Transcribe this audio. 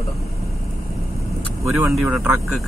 ഒരു വണ്ടി ഇവിടെ ട്രക്ക്.